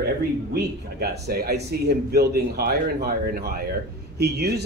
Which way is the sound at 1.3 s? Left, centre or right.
Right.